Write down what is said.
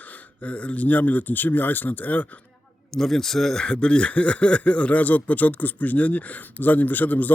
Liniami lotniczymi Icelandair. No więc byli od razu od początku spóźnieni. Zanim wyszedłem z